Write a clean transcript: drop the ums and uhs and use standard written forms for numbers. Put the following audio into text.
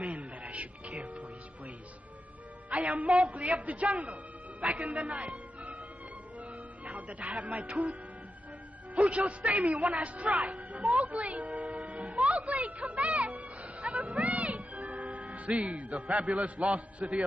Man that I should care for his ways. I am Mowgli of the jungle, back in the night. Now that I have my tooth, who shall stay me when I strike? Mowgli! Mowgli, come back! I'm afraid! See the fabulous lost city of